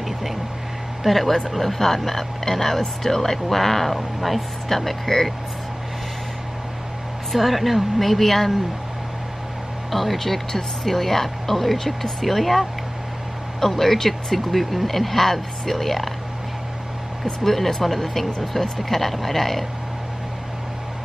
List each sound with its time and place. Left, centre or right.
1.0 s speech: centre
7.3 s speech: centre
9.8 s speech: centre
17.2 s speech: centre